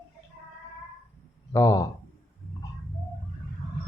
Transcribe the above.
ก็